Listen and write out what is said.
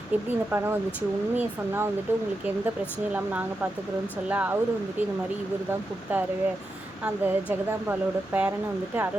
எப்படி இந்த பணம் வந்துச்சு, உண்மையை சொன்னால் வந்துட்டு உங்களுக்கு எந்த பிரச்சனையும் இல்லாமல் நாங்கள் பார்த்துக்குறோன்னு சொல்ல, அவர் வந்துட்டு இந்த மாதிரி இவர் தான் கொடுத்தாரு, அந்த ஜெகதாம்பாளோட பேரனை வந்துட்டு அரெஸ்ட்.